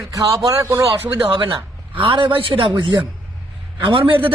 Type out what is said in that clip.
খাওয়া পড়ার কোনো অসুবিধা হবে না। আরে ভাই সেটা বুঝলাম, আমার মেয়ের।